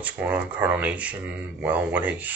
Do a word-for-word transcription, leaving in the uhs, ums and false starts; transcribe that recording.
What's going on, Cardinal Nation? Well, what a